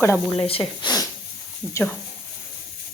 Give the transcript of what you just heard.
કડા બોલે છે જો.